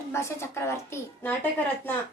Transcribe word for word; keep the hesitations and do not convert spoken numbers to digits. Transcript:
ಭಾಷಾ ಚಕ್ರವರ್ತಿ. ನಾಟಕ ರತ್ನ.